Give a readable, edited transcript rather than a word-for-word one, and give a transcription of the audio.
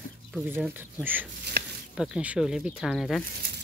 Bu güzel tutmuş. Bakın şöyle bir taneden.